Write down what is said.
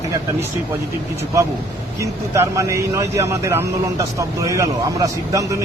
থেকে একটা নিশ্চয়ই পজিটিভ কিছু পাবো। কিন্তু তার মানে এই নয় যে আমাদের আন্দোলনটা স্তব্ধ হয়ে গেল। আমরা সিদ্ধান্ত।